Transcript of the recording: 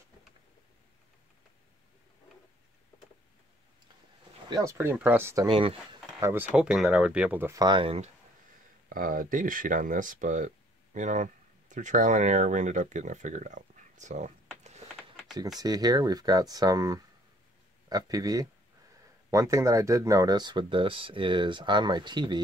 Yeah, I was pretty impressed. I mean, I was hoping that I would be able to find a data sheet on this, but, you know, through trial and error, we ended up getting it figured out. So, as you can see here, we've got some FPV. One thing that I did notice with this is on my TV,